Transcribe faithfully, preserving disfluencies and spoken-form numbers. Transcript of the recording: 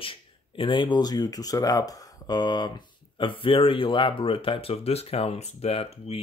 Enables you to set up uh, a very elaborate types of discounts that we